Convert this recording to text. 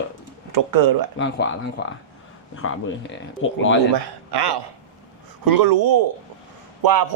โจ๊กเกอร์ด้วย ล่างขวาล่างขวา ขวามือ600 เลย รู้ไหมอ้าว คุณก็รู้ว่า